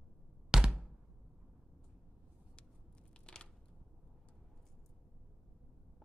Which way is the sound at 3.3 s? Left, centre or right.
Centre.